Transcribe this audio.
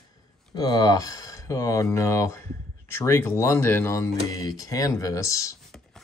Oh no. Drake London on the canvas.